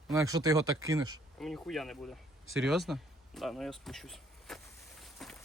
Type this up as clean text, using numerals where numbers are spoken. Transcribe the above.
Ну, якщо ти його так кинеш. Мені хуя не буде. Серйозно? Да, ну я спущусь.